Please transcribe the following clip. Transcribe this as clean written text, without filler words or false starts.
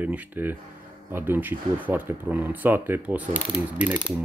Niște adâncituri foarte pronunțate, poți să-l prinzi bine cu